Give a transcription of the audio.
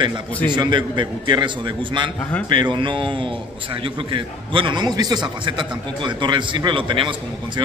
En la posición de Gutiérrez o de Guzmán, pero no, o sea, yo creo que, bueno, no hemos visto esa faceta tampoco de Torres, siempre lo teníamos como considerado.